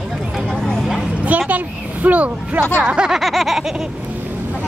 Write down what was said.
Siente el flu, flu, flu.